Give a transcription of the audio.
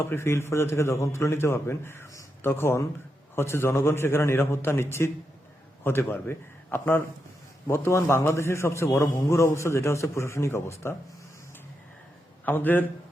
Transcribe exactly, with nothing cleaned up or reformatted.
আপনি ফিল্ড পর্যায় থেকে যখন তুলে নিতে পারবেন, তখন হচ্ছে জনগণ সেখানে নিরাপত্তা নিশ্চিত হতে পারবে। আপনার বর্তমান বাংলাদেশের সবচেয়ে বড় ভঙ্গুর অবস্থা যেটা হচ্ছে প্রশাসনিক অবস্থা। আমাদের।